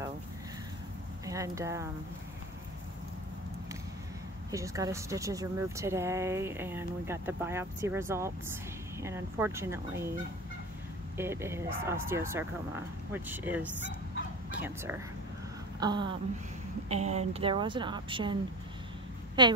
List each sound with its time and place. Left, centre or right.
1.2 s speech: centre
4.5 s speech: centre
11.1 s speech: centre
15.8 s speech: centre